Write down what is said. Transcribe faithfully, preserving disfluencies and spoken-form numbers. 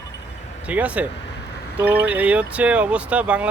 ঠিক আছে? তো এই হচ্ছে অবস্থা বাংলা।